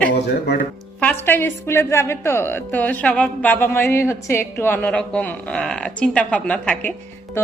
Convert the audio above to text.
পাওয়া যায়, but first time স্কুলে যাবে তো, তো সবার বাবা মায়েরই হচ্ছে একটু অন্যরকম চিন্তা ভাবনা থাকে। তো।